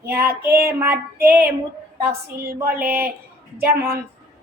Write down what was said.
ইহাকে মাদ্দে মুত্তাসিল বলে। যেমন।